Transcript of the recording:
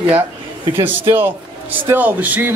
Yet, because still the Sheev